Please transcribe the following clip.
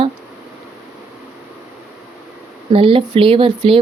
நல்ல ஃப்ளேவர்.